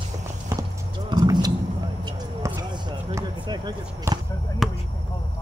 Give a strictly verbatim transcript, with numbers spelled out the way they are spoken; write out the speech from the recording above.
Take it, take it. Because anyway, you can call it.